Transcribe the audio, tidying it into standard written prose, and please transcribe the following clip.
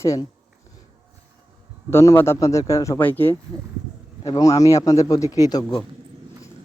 ধন্যবাদ আপনাদের সবাইকে এবং আমি আপনাদের প্রতি কৃতজ্ঞ।